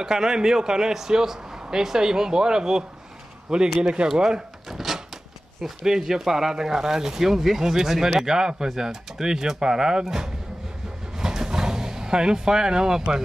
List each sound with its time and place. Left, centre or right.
0.0 s a man's voice: centre
4.7 s door: centre
5.6 s speech: centre
11.1 s vehicle: centre